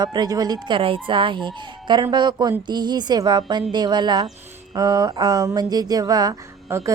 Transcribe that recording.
प्रज्वलित करायचा आहे. कारण बघा, कोणतीही सेवा आपण देवाला म्हणजे जेव्हा.